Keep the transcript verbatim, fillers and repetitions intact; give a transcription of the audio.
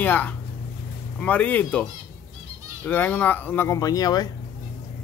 Amarillito. Te traen una, una compañía, ¿ves?